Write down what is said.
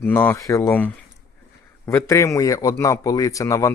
Нахилом. Витримує одна полиця навантаження.